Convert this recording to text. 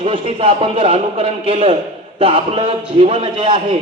गोष्टीचं आपण जर अनुकरण केलं तर आपलं जीवन जे आहे.